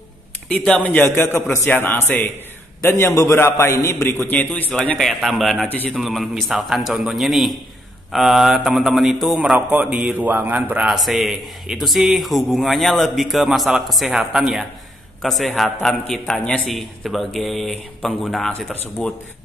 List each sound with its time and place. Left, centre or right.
0.6 s speech: centre
0.8 s a man's voice: left
1.1 s a man's voice: left
5.2 s a man's voice: centre
9.5 s a man's voice: centre
10.9 s a man's voice: centre